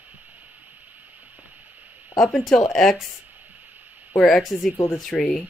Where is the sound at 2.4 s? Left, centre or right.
Centre.